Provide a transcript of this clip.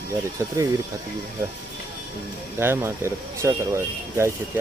જ્યારે ક્ષત્રિય વીર ભાથીજી મહારાજ ગાય માટે રક્ષા કરવા જાય છે.